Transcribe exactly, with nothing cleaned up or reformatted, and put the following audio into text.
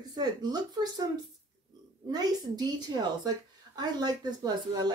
Like I said, look for some nice details. Like, I like this blouse. I like